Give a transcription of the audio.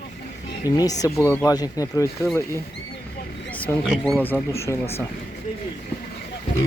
І місце було, багажник не привідкрили, і свинка була задушилася.